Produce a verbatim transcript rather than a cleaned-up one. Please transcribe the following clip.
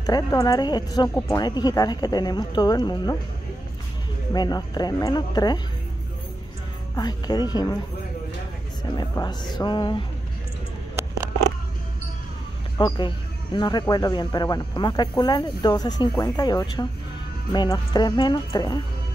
tres dólares. Estos son cupones digitales que tenemos todo el mundo. Menos tres, menos tres. Ay, ¿qué dijimos? Se me pasó. Ok, no recuerdo bien, pero bueno, vamos a calcular doce cincuenta y ocho menos tres menos tres.